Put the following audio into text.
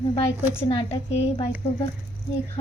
बायकोचे नाटक आहे बायको बघ एक.